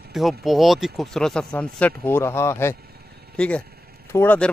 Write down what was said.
हो बहुत ही खूबसूरत सा सनसेट हो रहा है, ठीक है। थोड़ा देर।